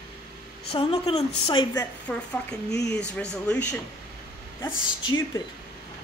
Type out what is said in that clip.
So I'm not going to save that for a fucking New Year's resolution. That's stupid.